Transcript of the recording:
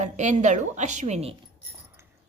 ಎಂದಳು ಅಶ್ವಿನಿ.